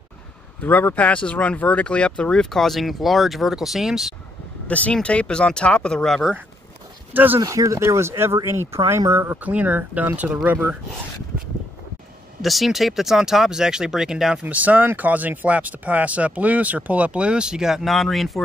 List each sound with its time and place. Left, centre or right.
0.6 s speech: left
2.5 s speech: centre
4.6 s speech: left
7.3 s speech: right
9.4 s speech: right
12.4 s speech: centre
14.4 s speech: right; by 17.8 s centre
17.8 s speech: centre